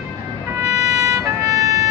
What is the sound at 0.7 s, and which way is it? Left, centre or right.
Emergency vehicle, right.